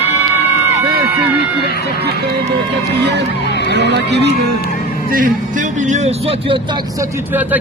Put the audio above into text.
Mais c'est lui qui va sortir quand même quatrième. Alors là, Kevin, t'es au milieu, soit tu attaques, soit tu te fais attaquer.